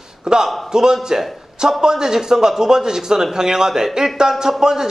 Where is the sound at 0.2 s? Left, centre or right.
Centre.